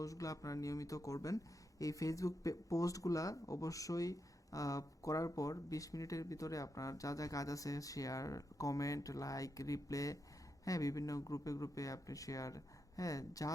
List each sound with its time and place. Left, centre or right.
0.0 s speech: left